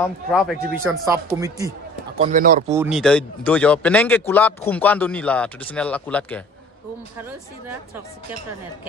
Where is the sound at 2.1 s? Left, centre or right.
Right.